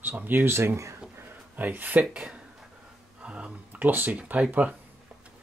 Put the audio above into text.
So I'm using a thick glossy paper.